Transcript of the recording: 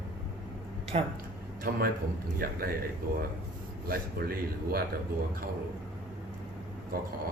ครับ ทำไมผมถึงอยากได้ไอ้ตัว ไรซ์เบอร์รี่หรือว่าจะตัวเข้ากข.